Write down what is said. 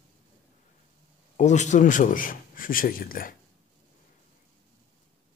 oluşturmuş olur. Şu şekilde.